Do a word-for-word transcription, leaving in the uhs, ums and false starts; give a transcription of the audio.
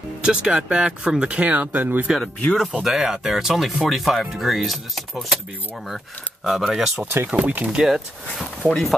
Just got back from the camp and we've got a beautiful day out there. It's only forty-five degrees. It is supposed to be warmer, uh, but I guess we'll take what we can get. forty-five.